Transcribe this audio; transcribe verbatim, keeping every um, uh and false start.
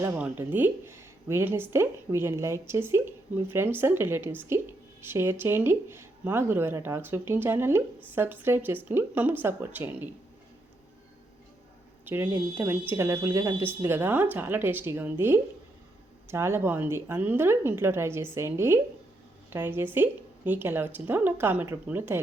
బాగుంటుంది. వీడియో నచ్చితే వీడియోని లైక్ చేసి మీ ఫ్రెండ్స్ అండ్ రిలేటివ్స్కి షేర్ చేయండి. మా గురువార టాక్స్ ఫిఫ్టీన్ ఛానల్ని సబ్స్క్రైబ్ చేసుకుని మమ్మల్ని సపోర్ట్ చేయండి. చూడండి, ఎంత మంచి కలర్ఫుల్గా కనిపిస్తుంది కదా, చాలా టేస్టీగా ఉంది, చాలా బాగుంది. అందరూ ఇంట్లో ట్రై చేసేయండి. ట్రై చేసి మీకు ఎలా వచ్చిందో నాకు కామెంట్ రూపంలో.